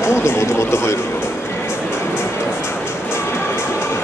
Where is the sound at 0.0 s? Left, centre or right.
Left.